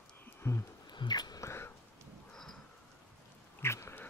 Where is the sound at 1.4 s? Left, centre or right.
Left.